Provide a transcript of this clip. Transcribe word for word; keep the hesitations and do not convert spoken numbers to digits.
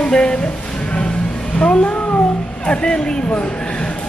Baby. Oh no, I did leave him.